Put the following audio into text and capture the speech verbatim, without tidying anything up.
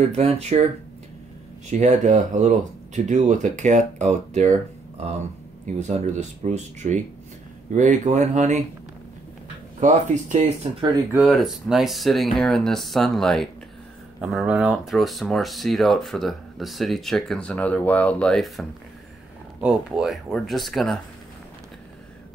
Adventure. She had uh, a little to do with a cat out there. Um, he was under the spruce tree. You ready to go in, honey? Coffee's tasting pretty good. It's nice sitting here in this sunlight. I'm gonna run out and throw some more seed out for the, the city chickens and other wildlife. And oh boy, we're just gonna